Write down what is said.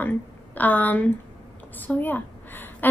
So yeah.